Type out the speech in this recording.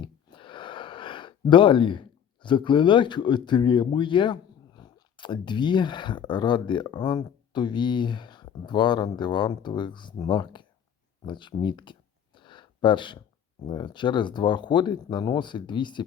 Далі заклинач отримує два радіантових знаки, значить, мітки. Перше. Через два ходи наносить 200.